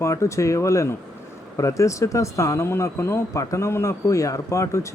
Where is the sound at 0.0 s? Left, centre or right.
Left.